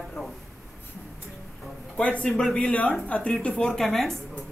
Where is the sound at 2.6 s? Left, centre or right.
Centre.